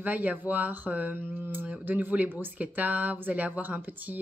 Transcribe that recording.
Il va y avoir de nouveau les bruschettas, vous allez avoir un petit